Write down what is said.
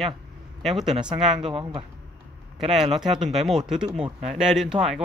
Nhá. Em cứ tưởng là sang ngang cơ, không phải. Cái này nó theo từng cái một, thứ tự một. Đấy, đây là điện thoại các.